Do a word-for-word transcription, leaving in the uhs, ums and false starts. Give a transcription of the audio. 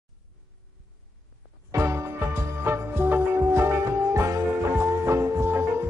(no speech)